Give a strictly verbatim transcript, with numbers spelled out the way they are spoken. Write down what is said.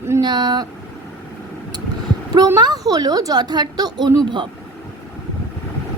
প্রমা হলো যথার্থ অনুভব।